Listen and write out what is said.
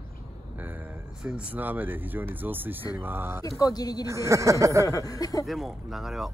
先日の雨で非常に増水しております。結構ギリギリです。でも流れは。